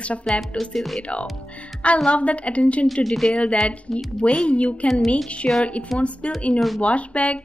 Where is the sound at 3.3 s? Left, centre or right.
Left.